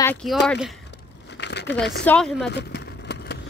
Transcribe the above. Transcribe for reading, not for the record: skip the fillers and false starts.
Backyard because I saw him at the.